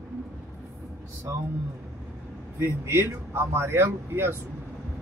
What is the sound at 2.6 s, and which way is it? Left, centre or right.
Speech, right.